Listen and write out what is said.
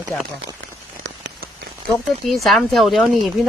จ้ะ ตกแต่ตี 3 แถวเดี๋ยวนี้พี่